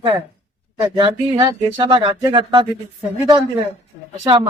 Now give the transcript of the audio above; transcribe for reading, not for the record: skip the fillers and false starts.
आहे का ज्यांनी ह्या देशाला राज्यघटना दिली, संविधान दिलं, अशा.